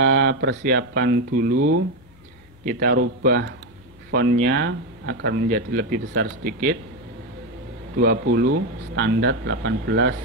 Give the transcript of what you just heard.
Persiapan dulu, kita rubah fontnya agar menjadi lebih besar sedikit, 20, standar 18.